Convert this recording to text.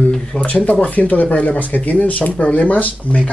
80% de problemas que tienen son problemas mecánicos.